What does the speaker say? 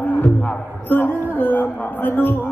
ก็เริ่มพน